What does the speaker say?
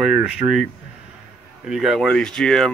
Or street, and you got one of these GM